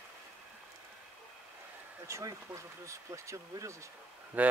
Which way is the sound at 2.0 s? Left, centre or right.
Right.